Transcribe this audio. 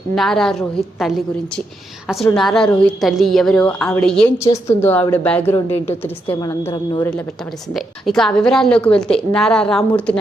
నారా రోహిత్ తల్లి గురించి. అసలు నారా రోహిత్ తల్లి ఎవరో, ఆవిడ ఏం చేస్తుందో, ఆవిడ బ్యాక్గ్రౌండ్ ఏంటో తెలిస్తే మనందరం నోరెళ్ళ పెట్టవలసిందే. ఇక ఆ వివరాల్లోకి వెళ్తే నారా రామ్మూర్తి.